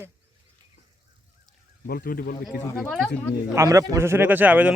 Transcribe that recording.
বল, তুমি একটু বলবে কিছু কিছু নিয়ে। আমরা প্রশাসনের কাছে আবেদন।